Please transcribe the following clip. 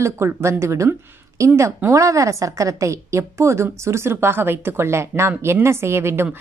உடலுக்குள் வந்துவிடும். இந்த மூலாதார சக்கரத்தை எப்போதும் சுறுசுறுப்பாக வைத்துக்கொள்ள நாம் என்ன செய்ய வேண்டும்?